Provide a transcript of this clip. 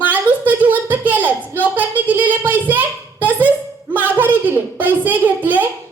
माणूस तर जिवंत केलाच, लोकांनी दिलेले पैसे तसेच माघारी दिले, पैसे घेतले.